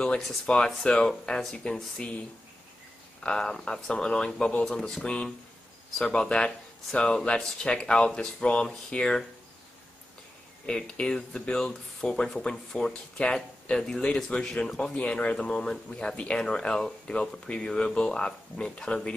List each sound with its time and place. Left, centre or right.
0.5 s speech: left
3.3 s speech: centre
4.6 s speech: centre
10.7 s speech: centre